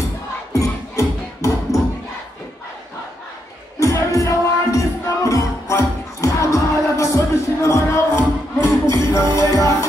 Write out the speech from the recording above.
Baby, you want this now?